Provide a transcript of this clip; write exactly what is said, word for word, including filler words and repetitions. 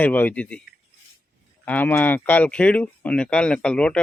વાવી દીધી. આમાં કાલ ખેડ્યું અને કાલને કાલ રોટા.